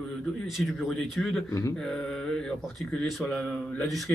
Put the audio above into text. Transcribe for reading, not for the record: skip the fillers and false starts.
Ici du bureau d'études, et en particulier sur l'industrie.